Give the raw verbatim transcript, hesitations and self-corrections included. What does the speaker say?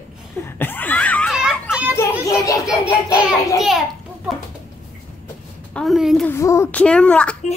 I'm in the full camera.